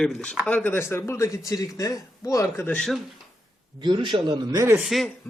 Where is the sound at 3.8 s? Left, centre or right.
Right.